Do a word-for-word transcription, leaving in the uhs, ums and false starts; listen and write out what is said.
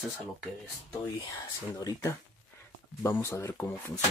Eso es a lo que estoy haciendo ahorita. Vamos a ver cómo funciona.